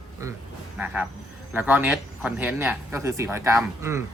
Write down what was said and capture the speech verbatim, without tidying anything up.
อืม นะครับ แล้วก็ net content เนี่ยก็คือ สี่ร้อย กรัม อืม